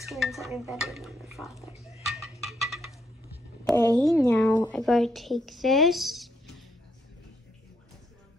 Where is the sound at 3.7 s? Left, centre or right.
Centre.